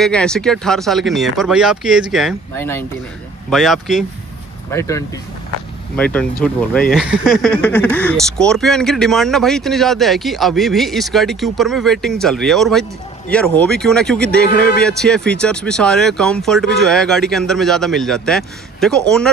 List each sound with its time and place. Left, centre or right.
0.0 s speech: centre
14.5 s a man's voice: left
14.8 s speech: centre